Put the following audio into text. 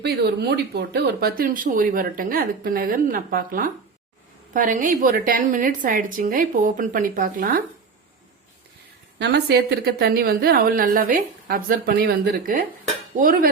இப்போ இது ஒரு மூடி போட்டு ஒரு 10 நிமிஷம் ஊறி வரட்டுங்க. அதுக்கு பிறகு நான் பார்க்கலாம். பாருங்க, இப்போ ஒரு 10 மினிட்ஸ் ஆயிடுச்சுங்க. இப்போ ஓப்பன் பண்ணி பார்க்கலாம். நம்ம சேர்த்திருக்க தண்ணி வந்து அவல் நல்லாவே அப்சர்வ் பண்ணி வந்திருக்கு. ஒரு